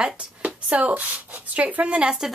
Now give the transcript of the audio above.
So straight from the nest of